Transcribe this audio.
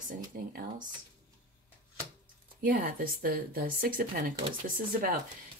Anything else? Yeah, the Six of Pentacles. This is about